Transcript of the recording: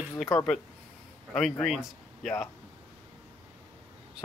Edge of the carpet. I mean greens. Yeah.